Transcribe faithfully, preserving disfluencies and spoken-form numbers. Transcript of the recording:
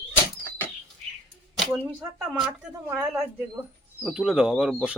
কলমি শাকটা মারতে তো মায়া লাগছে গো। তুলে দাও আবার বসা।